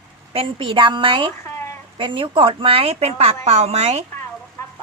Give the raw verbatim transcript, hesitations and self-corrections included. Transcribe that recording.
เป็นปี่ดำไหม เป็นนิ้วกดไหม เป็นปากเป่าไหม เป่าครับ